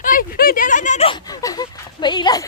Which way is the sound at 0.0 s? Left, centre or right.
Left.